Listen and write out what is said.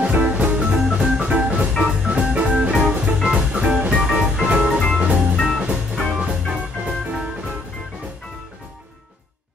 (no speech)